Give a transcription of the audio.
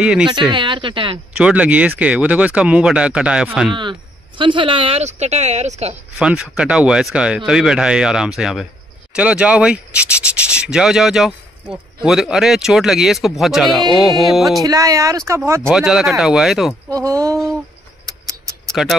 ये नीचे से। कटा है यार, कटा है, चोट लगी है इसके। वो देखो इसका मुंह कटा है, फन। हाँ, फन फैला है यार, उस कटा है यार उसका फन कटा हुआ है इसका, तभी बैठा है ये आराम से यहाँ पे। चलो जाओ भाई, जाओ जाओ जाओ। वो अरे चोट लगी है इसको बहुत ज्यादा। ओहो, बहुत छिला है यार उसका, बहुत छिला पड़ा है। बहुत ज्यादा कटा हुआ है तो। ओहो। कटा।